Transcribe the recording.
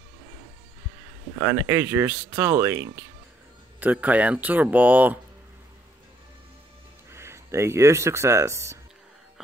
An Adria Styling, the Cayenne Turbo, the huge success.